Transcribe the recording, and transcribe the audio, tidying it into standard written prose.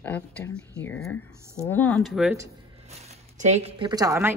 Up down here, hold on to it. Take paper towel. I might